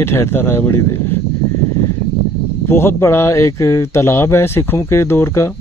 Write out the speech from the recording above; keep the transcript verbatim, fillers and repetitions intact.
ठहरता रहा है बड़ी देर। बहुत बड़ा एक तालाब है सिखों के दौर का।